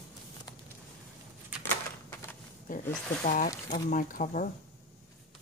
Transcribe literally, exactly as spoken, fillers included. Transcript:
There is the back of my cover.